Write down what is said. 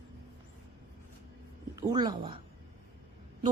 올라와.